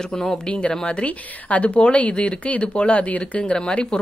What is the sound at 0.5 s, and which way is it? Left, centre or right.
Speech, left.